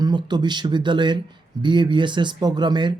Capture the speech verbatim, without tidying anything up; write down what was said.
উন্মুক্ত বিশ্ববিদ্যালয়ের BA BSS প্রোগ্রামের।